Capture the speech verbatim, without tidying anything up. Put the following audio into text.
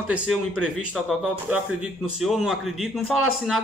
Aconteceu um imprevisto, tal, tal, tal, eu acredito no senhor, não acredito, não falasse nada.